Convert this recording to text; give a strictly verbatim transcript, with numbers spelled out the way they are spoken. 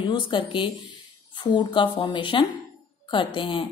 Use करके food का formation करते हैं।